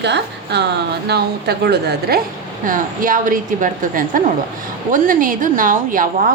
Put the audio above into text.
ಈಗ ನಾವು ತಗೊಳ್ಳೋದಾದರೆ ಯಾವ ರೀತಿ ಬರ್ತದೆ ಅಂತ ನೋಡುವ. ಒಂದನೇದು, ನಾವು ಯಾವಾಗ.